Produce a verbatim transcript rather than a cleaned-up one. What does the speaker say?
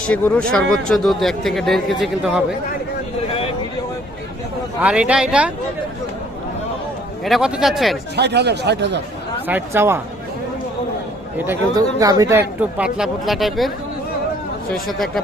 গরুর সর্বোচ্চ দুধ এক থেকে দেড় কেজি কিন্তু হবে। আর এটা এটা এটা কত চাচ্ছেন? ষাট হাজার, ষাট হাজার। ষাট চাওয়া। এটা কিন্তু গাভীটা একটু পাতলা পাতলা টাইপের, সেই সাথে একটা।